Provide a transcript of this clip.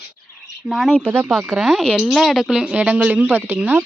நானே இப்போ தான் பார்க்குறேன். எல்லா இடங்களையுமே பார்த்துட்டிங்கன்னா.